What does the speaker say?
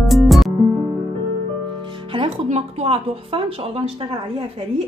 هناخد مقطوعة تحفة ان شاء الله هنشتغل عليها فريق.